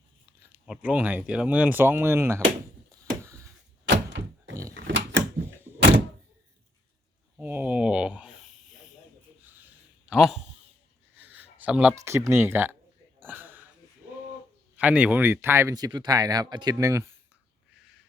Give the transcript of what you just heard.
หดลงให้ทีละหมื่น20,000นะครับ นี่ โอ้ เอา สำหรับคลิปนี้กะ คันนี้ผมสิถ่ายเป็นคลิปสุดท้ายนะครับ อาทิตย์หนึ่ง